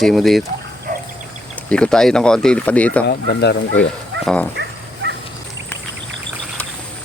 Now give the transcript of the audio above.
Mo dito. Ikot tayo ng konti pa dito. Ah, bandarong kuya. Oh.